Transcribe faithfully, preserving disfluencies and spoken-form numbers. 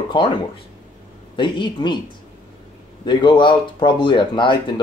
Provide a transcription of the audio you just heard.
Carnivores. They eat meat. They go out probably at night in the